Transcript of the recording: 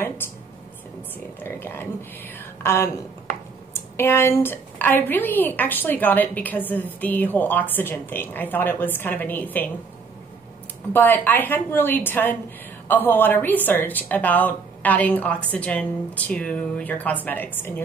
So you can see it there again. And I really actually got it because of the whole oxygen thing. I thought it was kind of a neat thing. But I hadn't really done a whole lot of research about adding oxygen to your cosmetics and your